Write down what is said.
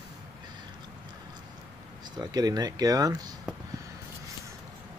Start getting that going.